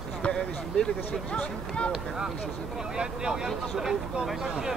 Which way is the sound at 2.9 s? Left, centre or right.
Centre.